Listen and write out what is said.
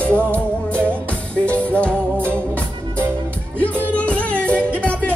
Flow, let it flow. You little lady, give me a.